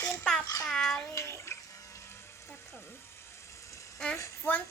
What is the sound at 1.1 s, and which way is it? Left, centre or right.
Bathtub, left.